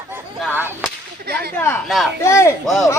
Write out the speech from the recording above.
என்ன? ஏன்டா? என்ன? டேய். ஓ.